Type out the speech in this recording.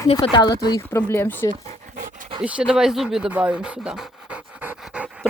Не хватало твоїх проблем ще. І ще давай зуби добавимо сюди.